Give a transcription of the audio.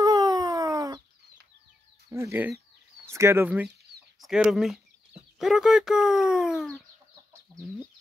Okay. Scared of me? Scared of me? Karakoika.